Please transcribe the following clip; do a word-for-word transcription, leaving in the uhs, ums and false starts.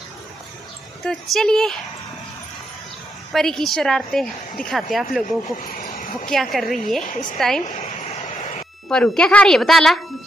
तो चलिए परी की शरारतें दिखाते हैं आप लोगों को, वो क्या कर रही है इस टाइम। परू क्या खा रही है बता ला।